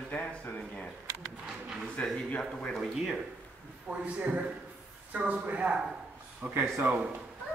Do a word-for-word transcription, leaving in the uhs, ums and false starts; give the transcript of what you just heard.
Dancing again. And he said, you have to wait a year. Before you said that, tell us what happened. Okay, so.